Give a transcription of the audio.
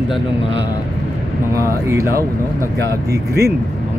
Ganda nung mga ilaw, no? Nag-green.